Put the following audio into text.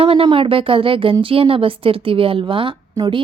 ಅನ್ನವನ್ನು ಮಾಡಬೇಕಾದ್ರೆ ಗಂಜಿಯನ್ನು ಬಸ್ತಿರ್ತೀವಿ ಅಲ್ವಾ, ನೋಡಿ.